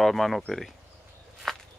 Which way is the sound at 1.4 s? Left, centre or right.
Centre.